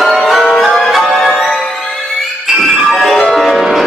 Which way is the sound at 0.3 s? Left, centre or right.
Centre.